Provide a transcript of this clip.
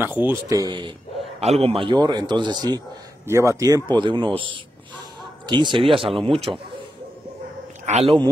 Ajuste algo mayor, entonces sí, lleva tiempo de unos 15 días a lo mucho.